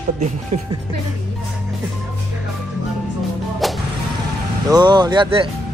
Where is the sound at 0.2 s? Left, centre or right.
Centre.